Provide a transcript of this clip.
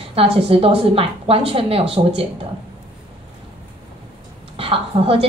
那其实都是完全没有缩减的。好，然后接。